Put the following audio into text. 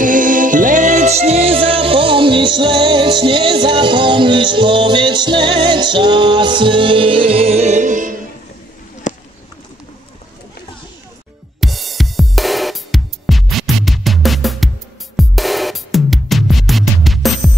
Lecz nie zapomnisz, lecz nie zapomnisz po wieczne czasy.